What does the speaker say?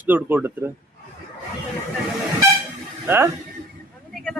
ದುಡ್ಡು ಕೊಡತ್ರ? ಹಾ.